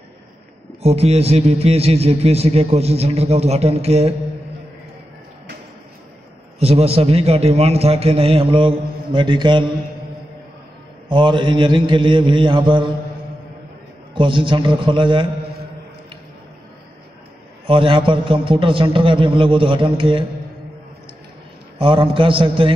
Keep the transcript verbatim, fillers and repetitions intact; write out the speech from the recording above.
O P S C, B P S C, J P S C के coaching centre का उद्घाटन किए। उसके बाद सभी का डिमांड था कि नहीं, हम लोग मेडिकल और इंजीनियरिंग के लिए भी यहाँ पर कोचिंग सेंटर खोला जाए और यहाँ पर कंप्यूटर सेंटर का भी हम लोग उद्घाटन किए। और हम कह सकते हैं।